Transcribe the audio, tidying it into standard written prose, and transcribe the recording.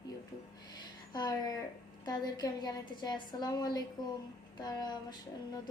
YouTube. আর তাদেরকে আমি জানাতে চাই আসসালামু আলাইকুম। তারা আমার জন্য।